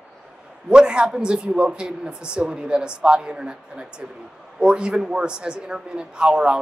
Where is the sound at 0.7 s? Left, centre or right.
Centre.